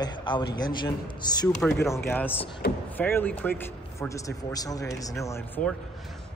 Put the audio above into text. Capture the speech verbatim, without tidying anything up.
Audi engine, super good on gas, fairly quick for just a four-cylinder. It is an inline four.